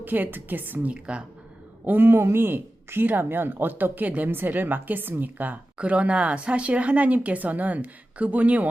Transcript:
듣겠습니까? 온몸이 귀라면 어떻게 냄새를 맡겠습니까? 그러나 사실 하나님께서는 그분이